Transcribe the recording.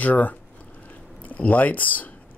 Lights.